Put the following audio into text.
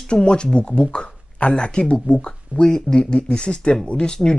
Tumɔs buk buk, alaki buk buk, we di sistɛm, dis nyu